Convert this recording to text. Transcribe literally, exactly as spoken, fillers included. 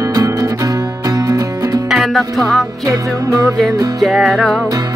And the punk kids who moved in the ghetto.